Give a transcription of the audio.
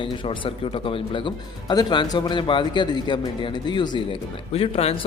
കഴിഞ്ഞ് ഷോർട്ട് സർക്യൂട്ടൊക്കെ വരുമ്പോഴേക്കും അത് ട്രാൻസ്ഫോമറിനെ ബാധിക്കാതിരിക്കാൻ വേണ്ടിയാണ് ഇത് യൂസ് ചെയ്തേക്കുന്നത്. ഒരു.